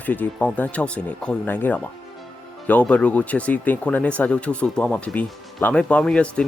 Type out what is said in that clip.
ရွှေကြေးပေါင်သန်း60နဲ့ခေါ်ယူနိုင်ခဲ့တာပါ။ယောဘက်ဒရိုကိုချယ်ဆီအသင်း9နှစ်စာချုပ်ချုပ်ဆိုသွားမှာဖြစ်ပြီးလာမယ့်ပါမီယက်စ်။